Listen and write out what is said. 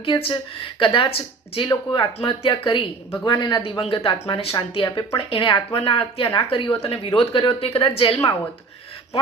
છે. કદાચ જે લોકો આત્મહત્યા કરી, ભગવાન એના દિવંગત આત્માને શાંતિ આપે, પણ એણે આત્મહત્યા ના કરી હોત અને વિરોધ કર્યો હોત તો એ કદાચ જેલમાં હોત.